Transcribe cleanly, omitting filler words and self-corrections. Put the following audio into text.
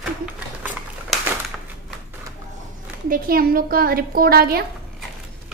देखिए हम लोग का रिपकोड आ गया।